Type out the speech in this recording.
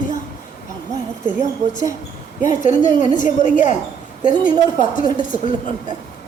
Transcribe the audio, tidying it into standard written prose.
அம்மா எனக்கு தெரியாமல் போச்சே. ஏன் தெரிஞ்சவங்க என்ன செய்ய போகிறீங்க? தெரிஞ்சு இன்னொரு 10 பேர்கிட்ட சொல்லணும்னு.